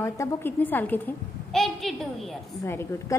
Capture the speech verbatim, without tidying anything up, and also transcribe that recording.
तब वो कितने साल के थे? Eighty two years. Very good. कल।